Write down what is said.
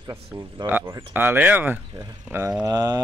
Pra cima, dá uma volta. A leva? É. Ah.